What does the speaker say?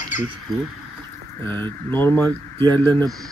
Tür bu. Normal diğerlerine